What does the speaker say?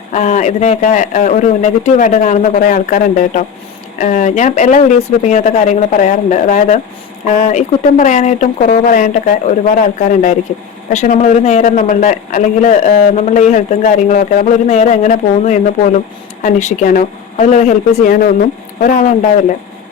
ഇതിനെയൊക്കെ ഒരു നെഗറ്റീവായിട്ട് കാണുന്ന കുറേ ആൾക്കാരുണ്ട് കേട്ടോ. ഞാൻ എല്ലാ വീഡിയോസിലും ഇപ്പം ഇങ്ങനത്തെ കാര്യങ്ങൾ പറയാറുണ്ട്. അതായത് ഈ കുറ്റം പറയാനായിട്ടും കുറവ് പറയാനായിട്ടൊക്കെ ഒരുപാട് ആൾക്കാരുണ്ടായിരിക്കും. പക്ഷെ നമ്മളൊരു നേരം നമ്മളുടെ അല്ലെങ്കിൽ നമ്മളുടെ ഈ ഹെൽത്തും കാര്യങ്ങളൊക്കെ നമ്മളൊരു നേരം എങ്ങനെ പോകുന്നു എന്ന് പോലും അന്വേഷിക്കാനോ അതിലൊരു ഹെൽപ്പ് ചെയ്യാനോ ഒന്നും ഒരാളുണ്ടാവില്ല.